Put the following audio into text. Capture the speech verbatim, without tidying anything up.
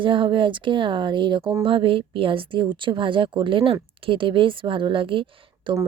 হবে আজকে। আর এইরকমভাবে পেঁয়াজ দিয়ে উচ্ছে ভাজা করলে না খেতে বেশ ভালো লাগে। তোমরা।